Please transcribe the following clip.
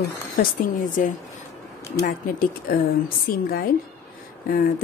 First thing is a magnetic seam guide.